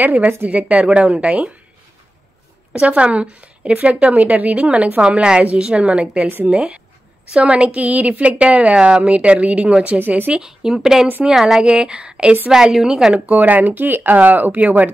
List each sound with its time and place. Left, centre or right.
0.0 s a woman's voice: right
2.7 s a woman's voice: right
9.9 s speech: right
10.4 s a woman's voice: centre
13.1 s speech: right